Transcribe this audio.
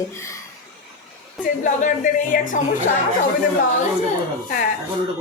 ব্লগারদের এই এক সমস্যা, সবেতে ব্লগ। হ্যাঁ।